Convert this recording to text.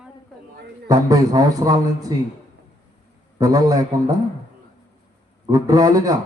90 సంవత్సరాల నుంచి పిల్లలు లేకుండా గుడ్రాలుగా.